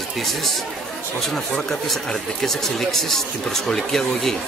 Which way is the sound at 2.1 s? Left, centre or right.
Centre.